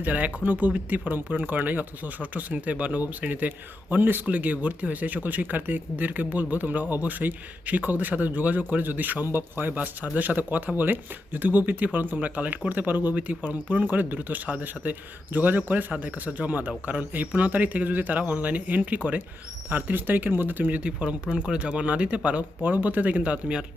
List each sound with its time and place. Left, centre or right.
0.0 s speech: right